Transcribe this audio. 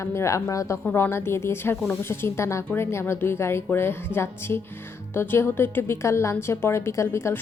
আমরা তখন রওনা দিয়ে দিয়েছি, আর কোনো কিছু চিন্তা না করে নিয়ে আমরা দুই গাড়ি করে যাচ্ছি। তো যেহেতু একটু বিকাল লাঞ্চের পরে বিকাল বিকাল।